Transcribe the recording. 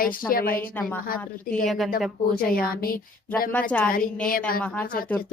వైష్ణవ్యై నమః తృతీయ గంధం పూజయామి. బ్రహ్మచారిణ్యే నమః.